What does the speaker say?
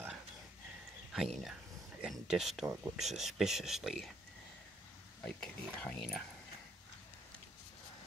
Hyena. And this dog looks suspiciously like a hyena.